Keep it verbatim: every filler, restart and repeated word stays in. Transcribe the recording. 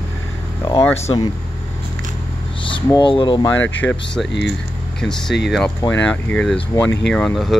There are some small little minor chips that you can see that I'll point out here. There's one here on the hood.